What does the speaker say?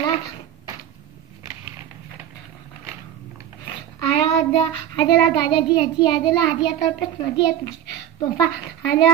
هذا دادا دي هدية هذا هدية تربط هدية توفا.